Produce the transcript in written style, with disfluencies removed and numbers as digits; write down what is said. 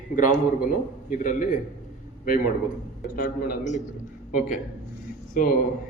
ಗ್ರಾಮ್ವರೆಗೂ ಇದರಲ್ಲಿ ವೇ ಮಾಡ್ಬೋದು. ಸ್ಟಾರ್ಟ್ ಮಾಡಾದ್ಮೇಲೆ. Okay, so.